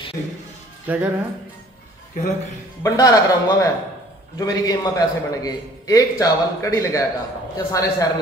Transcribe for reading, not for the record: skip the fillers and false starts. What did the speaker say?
क्या कह रहे हैं? भंडारा कराऊंगा मैं, जो मेरी गेम में पैसे बन गए। एक चावल कढ़ी लगाएगा या सारे शहर में।